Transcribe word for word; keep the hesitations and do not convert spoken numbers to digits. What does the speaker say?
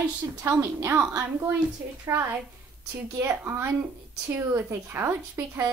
Should tell me. Now I'm going to try to get on to the couch because